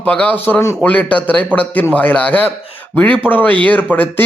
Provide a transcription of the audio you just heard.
பகாசுரன் உள்ளிட்ட திரைப்படத்தின் வாயிலாக விழிப்புணர்வை ஏற்படுத்தி.